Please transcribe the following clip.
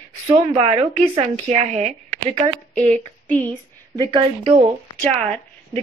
सोमवारों की संख्या है। विकल्प 1 30, विकल्प 2 4।